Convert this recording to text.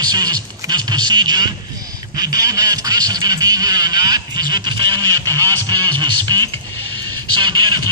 This procedure. We don't know if Chris is going to be here or not. He's with the family at the hospital as we speak. So again, if